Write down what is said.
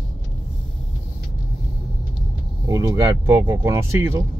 Un lugar poco conocido.